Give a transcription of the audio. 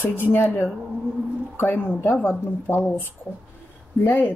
Соединяли кайму, да, в одну полоску. Для